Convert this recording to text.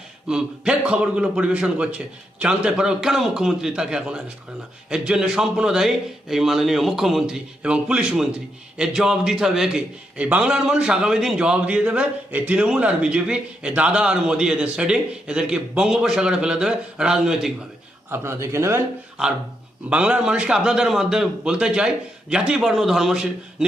Fake খবরগুলো পরিবেশন করছে, জানতে পারো কেন মুখ্যমন্ত্রী তাকে এখন অ্যারেস্ট করে না? এর জন্য সম্পূর্ণ দায়ী এই মাননীয় মুখ্যমন্ত্রী এবং পুলিশ মন্ত্রী। এর জবাব দিতে হবে একে। এই বাংলার মানুষ আগামী দিন জবাব দিয়ে দেবে। এই তৃণমূল আর বিজেপি, এই দাদা আর মোদি, এদের সেটিং, এদেরকে বঙ্গোপসাগরে ফেলে দেবে রাজনৈতিকভাবে। আপনারা দেখে নেবেন। আর বাংলার মানুষকে আপনাদের মাধ্যমে বলতে চাই, জাতি বর্ণ ধর্ম।